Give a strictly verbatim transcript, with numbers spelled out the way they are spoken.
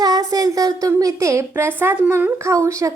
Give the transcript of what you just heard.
असेल तर तुम्ही ते प्रसाद म्हणून खाऊ शकता.